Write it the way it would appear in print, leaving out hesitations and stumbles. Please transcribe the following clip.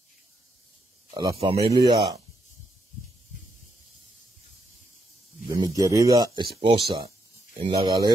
A la familia de mi querida esposa en La Galera.